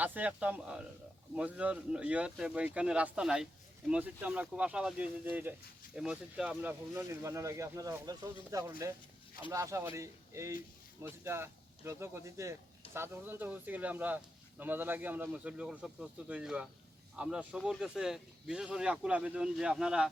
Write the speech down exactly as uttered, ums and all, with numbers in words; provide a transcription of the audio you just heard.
আছে একটা মসজিদের ইয়েতে এখানে রাস্তা নাই। এই মসজিদটা আমরা খুব আশাবাদী হয়েছি যে এই- এই মসজিদটা আমরা পূর্ণ নির্মাণের লাগে আপনারা সকলে সহযোগিতা করলে আমরা আশা করি এই মসজিদটা দ্রুত গতিতে সাত পর্যন্ত পৌঁছে গেলে আমরা নমাজের লাগে আমরা মুসল্লি সকল সব প্রস্তুত হয়ে যাবা। আমরা সবর কাছে বিশেষ করে আকুল আবেদন যে আপনারা।